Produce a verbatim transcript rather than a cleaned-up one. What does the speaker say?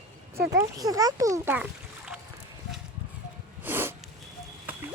সেটা সেটা কিটা?